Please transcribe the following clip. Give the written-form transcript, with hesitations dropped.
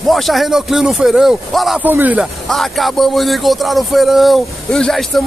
Mostra a Renault Clio no feirão. Olha lá, família, acabamos de encontrar no feirão e já estamos.